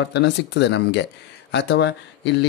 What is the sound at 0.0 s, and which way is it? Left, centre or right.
Speech, left.